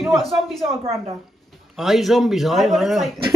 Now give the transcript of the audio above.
You know what zombies are, Granda? Aye, zombies are. I want like.